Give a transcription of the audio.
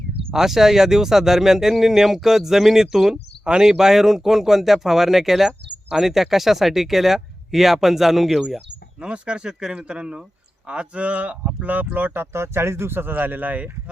अशा या दिवसादरम्यान त्यांनी नेमकं जमिनीतून आणि बाहेरून कोणकोणत्या फवारण्या केल्या आणि त्या कशासाठी केल्या हे आपण जाणून घेऊया. नमस्कार शेतकरी मित्रांनो, आज आपला प्लॉट आता 40 दिवसाचा झालेला आहे.